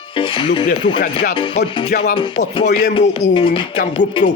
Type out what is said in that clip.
Lubię słuchać gad, choć działam po swojemu, unikam głupców.